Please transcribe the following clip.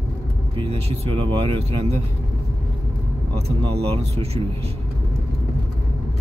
Bir də ki, çölə bayıra ötürəndə atın nallarını sökürlər.